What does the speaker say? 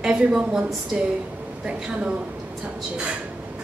Everyone wants to, but cannot touch you.